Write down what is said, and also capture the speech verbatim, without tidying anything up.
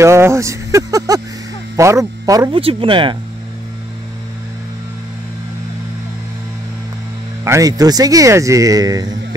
야, 바로, 바로 붙이뿌네. 아니, 더 세게 해야지.